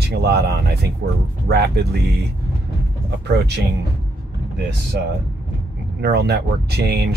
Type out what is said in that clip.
A lot on. I think we're rapidly approaching this neural network change.